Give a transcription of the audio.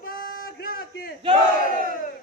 Bubagra ki. Jai.